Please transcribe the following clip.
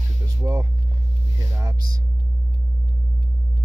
As well. We hit apps.